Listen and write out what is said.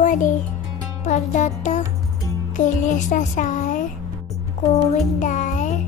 परदत्त कैलासाय गोविंदाय.